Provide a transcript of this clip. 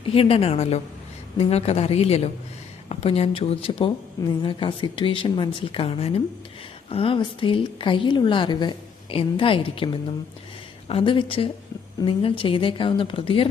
Hidden ആണല്ലോ, നിങ്ങൾക്കതറിയില്ലല്ലോ. അപ്പോൾ ഞാൻ ചോദിച്ചപ്പോൾ നിങ്ങൾക്ക് ആ സിറ്റുവേഷൻ മനസ്സിൽ കാണാനും ആ അവസ്ഥയിൽ കയ്യിലുള്ള അറിവ് എന്തായിരിക്കുമെന്നും അത് വെച്ച് നിങ്ങൾ ചെയ്തേക്കാവുന്ന പ്രതികരണം.